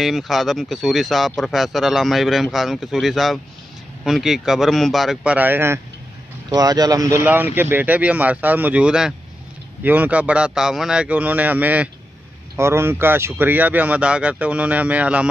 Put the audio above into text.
खादम कसूरी साहब, प्रोफेसर अल्लामा इब्राहिम खादम कसूरी साहब, उनकी कब्र मुबारक पर आए हैं। तो आज अल्हम्दुलिल्लाह उनके बेटे भी हमारे साथ मौजूद हैं। ये उनका बड़ा तावन है कि उन्होंने हमें, और उनका शुक्रिया भी हम अदा करते हैं, उन्होंने हमें अल्लामा।